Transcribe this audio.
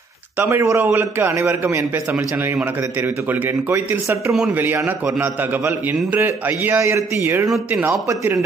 தமிழ் உறவுகளுக்கு அனைவருக்கும் என்பிஎஸ் தமிழ் சேனலின் வணக்கத்தை தெரிவித்துக் கொள்கிறேன். குவைத்தில் சற்று முன் வெளியான கொரோனா தகவல்: இன்று 5742.